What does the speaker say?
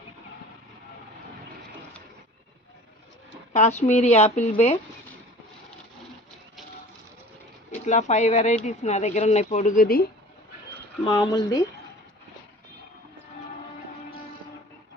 Kashmiri Apple bear. ఇట్లా 5 varieties నా దగ్గర ఉన్నాయి. పొడుగుది, మామూలుది.